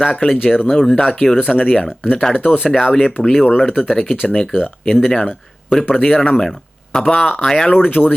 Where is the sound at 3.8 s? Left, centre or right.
Left.